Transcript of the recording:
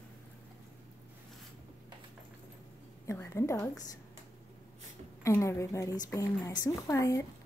11 dogs. And everybody's being nice and quiet.